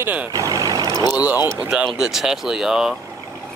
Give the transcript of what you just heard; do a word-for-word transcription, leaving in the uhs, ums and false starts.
Then. Well, look, I'm driving a good Tesla, y'all.